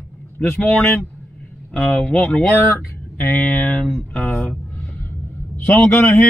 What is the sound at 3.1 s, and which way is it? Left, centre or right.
Speech, left.